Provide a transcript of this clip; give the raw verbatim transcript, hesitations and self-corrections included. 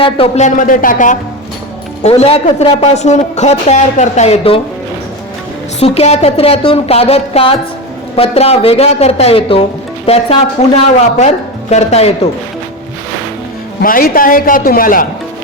टोपल्यांमध्ये टाका. ओल्या कचऱ्यापासून खत तयार करता येतो. सुक्या कचऱ्यातून कागद, काच, पत्रा वेगळा करता येतो. त्याचा पुन्हा वापर करता येतो. माहीत आहे का तुम्हाला?